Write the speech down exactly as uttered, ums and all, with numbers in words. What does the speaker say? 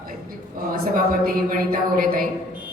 अ, सभापती वनिता गोरेताई.